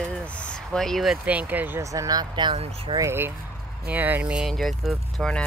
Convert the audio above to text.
Is what you would think is just a knockdown tree. You know what I mean? Just boop, torn out.